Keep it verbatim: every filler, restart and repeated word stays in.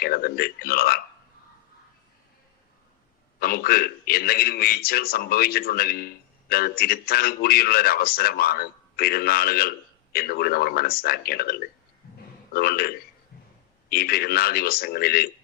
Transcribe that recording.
േണ്ടതുണ്ട് എന്നുള്ളതാണ്. നമുക്ക് എന്തെങ്കിലും വീഴ്ചകൾ സംഭവിച്ചിട്ടുണ്ടെങ്കിൽ അത് തിരുത്താൻ കൂടിയുള്ള ഒരു അവസരമാണ് പെരുന്നാളുകൾ എന്ന് കൂടി നമ്മൾ മനസ്സിലാക്കേണ്ടതുണ്ട്. അതുകൊണ്ട് ഈ പെരുന്നാൾ ദിവസങ്ങളിൽ.